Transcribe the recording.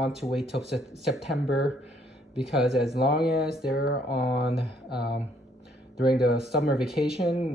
Want to wait till September, because as long as they're on during the summer vacation,